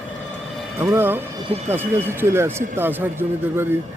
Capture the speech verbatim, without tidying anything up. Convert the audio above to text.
আমরা খুব কাছাকাছি চলে আসছি তাজহাট জমিদার বাড়ির।